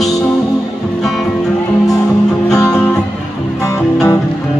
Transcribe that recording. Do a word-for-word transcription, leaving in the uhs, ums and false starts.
Soul.